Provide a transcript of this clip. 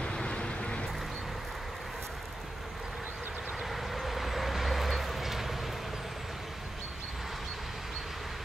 (no speech)